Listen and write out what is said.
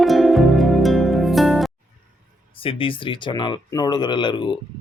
ಸಿದ್ಧಿಶ್ರೀ channel ನೋಡುಗರೆಲ್ಲರಿಗೂ.